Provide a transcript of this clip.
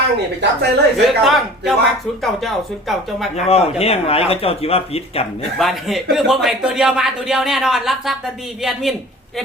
างนี่ไปจับใส่เลย ถูกต้องเจ้ามัก09เจ้าเอา09เจ้ามัก อย่าเว้าแห้งหลายเขาเจ้าสิว่าผิดกันเนี่ย บัดนี้คือผมให้ตัวเดียวมาตัวเดียวแน่นอน รับทรัพย์ทันทีพี่แอดมิน